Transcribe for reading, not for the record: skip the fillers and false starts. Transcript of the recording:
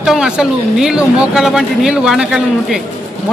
మొత్తం అసలు నీళ్లు మోకాళ్ళ వంటి నీళ్లు వానాకాలం ఉంటాయి.